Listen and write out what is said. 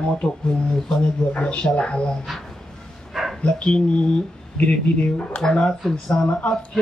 Moto kwenye ufanyaji wa biashara halali, lakini vile vile wanaathiri sana afya.